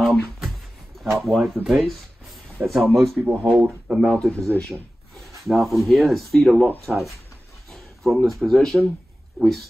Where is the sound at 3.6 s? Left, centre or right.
Centre.